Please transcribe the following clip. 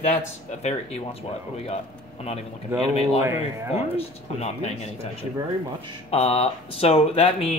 That's a very. He wants what? What do we got? I'm not even looking at Animate Library Forest. I'm not paying any attention. Thank you very much. So that means.